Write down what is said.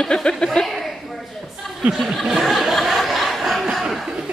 Very gorgeous.